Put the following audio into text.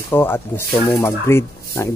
Ko at gusto mo mag-breed ng